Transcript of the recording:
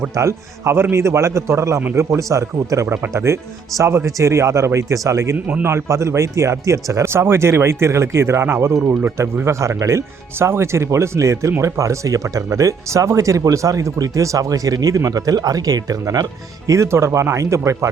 விட்டால் அவர் மீது வழக்கு தொடரலாம் என்று போலீசாருக்கு உத்தரவிடப்பட்டது. சாவகச்சேரி ஆதார வைத்தியசாலையின் முன்னாள் பதில் வைத்திய அத்தியட்சகர் சாவகச்சேரி வைத்தியர்களுக்கு எதிரான அவதூறு உள்ளிட்ட விவகாரங்களில் சாவகச்சேரி போலீஸ் நிலையத்தில் முறைப்பாடு செய்யப்பட்டிருந்தது. சாவகச்சேரி போலீசார் இது குறித்து சாவகச்சேரி நீதிமன்றத்தில் அறிக்கையிட்டிருந்தனர். இது தொடர்பான 5 முறைப்பாடு.